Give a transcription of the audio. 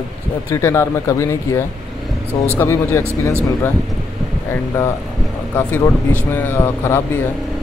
310R में कभी नहीं किया है, सो उसका भी मुझे एक्सपीरियंस मिल रहा है। एंड काफ़ी रोड बीच में ख़राब भी है।